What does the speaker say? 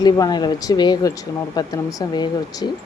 இட்லி பானையில் வச்சு வேக வச்சுக்கணும். ஒரு 10 நிமிஷம் வேக வச்சு.